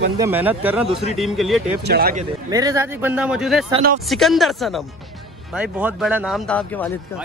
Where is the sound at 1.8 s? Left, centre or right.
Right.